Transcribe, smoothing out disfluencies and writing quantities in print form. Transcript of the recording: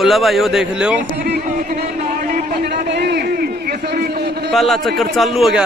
बोला भाई वो देख लो, पहला चक्कर चालू हो गया।